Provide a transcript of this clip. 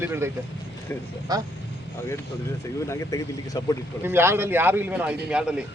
ಬೀಳ್ತೈತೆ. ಅವೇನು ತೊಂದರೆ ಇಲ್ಲ ಸರ್, ಇವ್ರು ಹಂಗೆ ತೆಗೆದು ಇಲ್ಲಿಗೆ ಸಪೋರ್ಟ್ ಇಟ್ಕೊಳ್ಳಿ. ನಿಮ್ ಯಾರ್ಡಲ್ಲಿ ಯಾರು ಇಲ್ವೇನೋ ನಿಮ್ ಯಾರ್ಡಲ್ಲಿ?